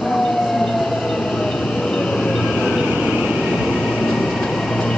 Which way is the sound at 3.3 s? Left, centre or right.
Centre.